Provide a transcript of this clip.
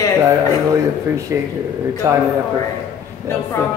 So I really appreciate her time and effort. No problem.